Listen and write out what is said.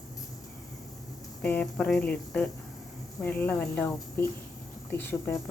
പേപ്പറിലിട്ട് വെള്ളമെല്ലാം ഒപ്പി tissue paper.